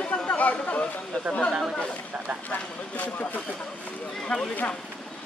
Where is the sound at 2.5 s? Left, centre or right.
Left.